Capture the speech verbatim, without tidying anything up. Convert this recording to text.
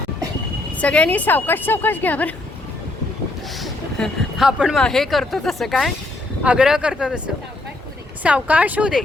सगळ्यांनी सावकाश सावकाश घ्या बरं. आपण मा- हे करतो तसं, काय आग्रह करतो तसं, सावकाश होऊ दे.